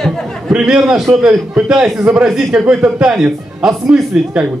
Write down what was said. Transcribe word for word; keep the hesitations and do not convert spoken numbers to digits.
Примерно что-то, пытаясь изобразить какой-то танец, осмыслить как бы.